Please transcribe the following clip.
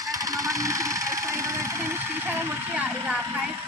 ధర్మవరం నుంచి మీకు తెలుసు. ఈరోజు అయితే నేను శ్రీశైలం వచ్చి ఇది.